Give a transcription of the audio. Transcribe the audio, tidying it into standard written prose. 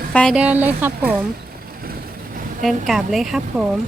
ไปเดินเลยครับผม เดินกลับเลยครับผม